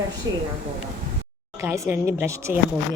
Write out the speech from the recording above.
Brush ചെയ്യാൻ പോകാം. Guys, ഞാനിനി ബ്രഷ് ചെയ്യാൻ പോവുകയാണ്.